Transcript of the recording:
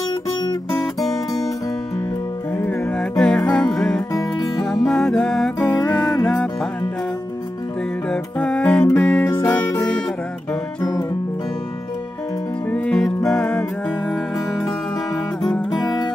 When I dey hungry, my mother go run up and down till they find me something that I go chop. Sweet mother.